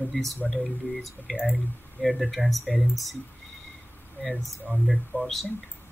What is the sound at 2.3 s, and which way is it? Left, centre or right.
Speech, centre.